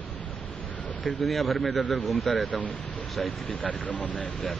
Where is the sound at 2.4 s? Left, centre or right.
Left.